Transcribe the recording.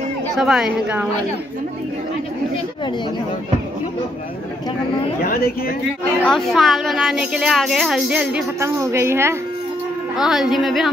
सब आए हैं गांव वाले। और फाल बनाने के लिए आ गए। हल्दी हल्दी खत्म हो गई है और हल्दी में भी हम।